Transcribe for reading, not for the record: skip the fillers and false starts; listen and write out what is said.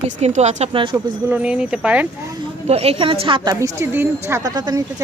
Piece কিন্তু আছে, আপনারা শোপিসগুলো নিয়ে নিতে পারেন। তো এখানে ছাতা, বৃষ্টির দিন ছাতা টাতা নিতে।